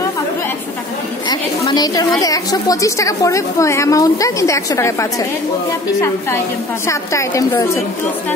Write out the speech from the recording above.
মাত্র 100 টাকা। মানে এটার মধ্যে 125 টাকা পড়বে অ্যামাউন্টটা, কিন্তু 100 টাকায় পাচ্ছেন। এর মধ্যে আপনি 7টা আইটেম পাবেন। 7টা আইটেম রয়েছে।